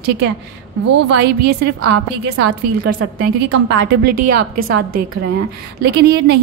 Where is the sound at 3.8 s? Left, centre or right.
Right.